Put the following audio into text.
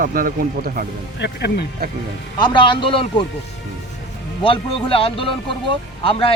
আপনারা কোন পথে হাঁটবেন? এক মিনিট। এক মিনিট। আমরা আন্দোলন করব, বল প্রয়োগ হলে আন্দোলন করব আমরা।